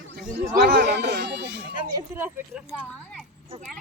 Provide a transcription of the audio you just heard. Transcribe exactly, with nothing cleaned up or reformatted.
பரவாயில்ல.